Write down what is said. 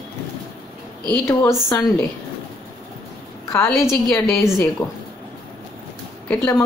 It was Sunday ખાલી જગ્યા days ago. કેટલા?